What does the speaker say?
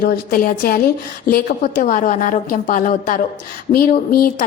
రోజు తెలియజేయాలి. లేకపోతే వారు అనారోగ్యం పాలవుతారు. మీరు మీ